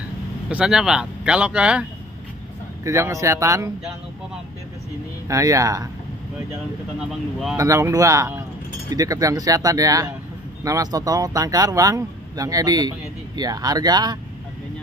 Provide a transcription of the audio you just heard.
Pesannya Pak, kalau ke Jalan Kesehatan, jangan lupa mampir ke sini. Nah, ya. Ke Jalan ke Tanah Abang 2. Tanah Abang 2. Di dekat Jalan Kesehatan ya. Iya. Nama Soto Tangkar Bang Edi. Bang Edi. Ya, harga? Harganya